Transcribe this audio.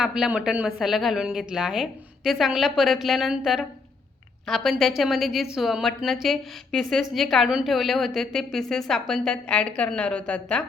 आपला मटण मसाला घालून घेतला आहे. ते चांगला परतल्यानंतर आपण त्याच्यामध्ये जे मटणाचे पीसेस जे काढून ठेवले होते ते पीसेस आपण त्यात ॲड करणार आहोत आता.